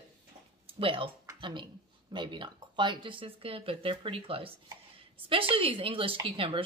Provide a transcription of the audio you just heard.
Well, I mean, maybe not quite just as good, but they're pretty close. Especially these English cucumbers.